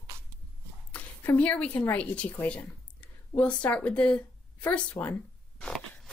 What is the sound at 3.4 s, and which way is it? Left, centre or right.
Speech, left.